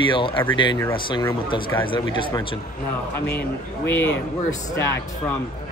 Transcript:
Feel every day in your wrestling room with those guys that we just mentioned? No, I mean, we're stacked from